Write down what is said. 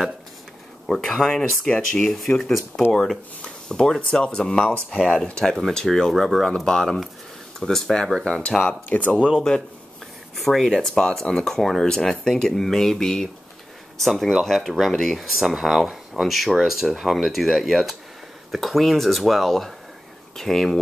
Were kind of sketchy. If you look at this board, the board itself is a mouse pad type of material, rubber on the bottom with this fabric on top. It's a little bit frayed at spots on the corners, and I think it may be something that I'll have to remedy somehow. Unsure as to how I'm going to do that yet. The queens as well came